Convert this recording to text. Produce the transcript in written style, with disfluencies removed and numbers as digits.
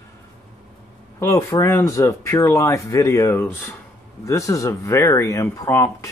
Hello friends of PureLife Videos. This is a very impromptu.